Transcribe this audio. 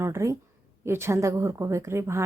ನೋಡ್ರಿ. ಇವು ಚಂದಾಗಿ ಹುರ್ಕೋಬೇಕ್ರಿ ಭಾಳ.